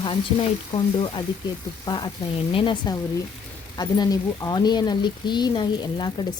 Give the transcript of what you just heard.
ಹಂಚನ್ನ ಇಟ್ಕೊಂಡು ಅದಕ್ಕೆ ತುಪ್ಪ ಅಥವಾ ಎಣ್ಣೆನ ಸವರಿ ಅದನ್ನು ನೀವು ಆನಿಯನಲ್ಲಿ ಕ್ಲೀನಾಗಿ ಎಲ್ಲ ಕಡೆ.